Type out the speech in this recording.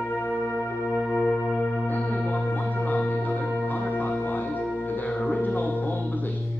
Then they walk once around each other, counterclockwise, to their original home position.